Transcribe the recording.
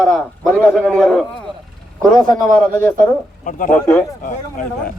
మల్లికార్జున రెడ్డి గారు కురువ సంఘం వారు అందజేస్తారు. ఓకే.